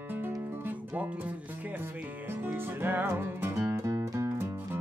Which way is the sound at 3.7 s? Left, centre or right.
Right.